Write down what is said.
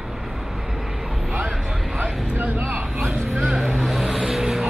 아니, 그게 아니라, 아니,